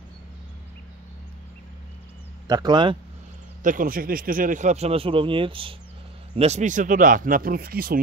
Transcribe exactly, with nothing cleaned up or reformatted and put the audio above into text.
Takhle. Teď všechny čtyři rychle přenesu dovnitř. Nesmí se to dát na prudký sluníčko.